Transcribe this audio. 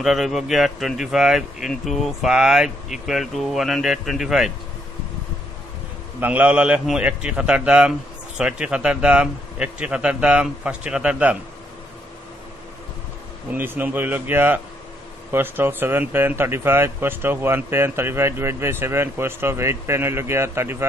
আমরা রইব গিয়া 25 into 5 equal to 125। Bangla OLA লেখমু, একটি খাতার দাম, ছয়টি খাতার দাম, একটি খাতার দাম, পাঁচটি খাতার দাম। 19 নম্বর হইল গিয়া cost of 7 pen 35, cost of 1 pen 35 divide by 7, cost of 8 pen হইল গিয়া 35।